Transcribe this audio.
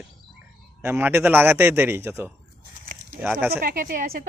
মাটিতে লাগাতেই দেরি যত আকাশে। প্যাকেটে আছে।